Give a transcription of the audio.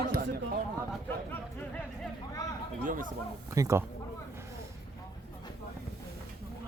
위험했어 방금. 그니까.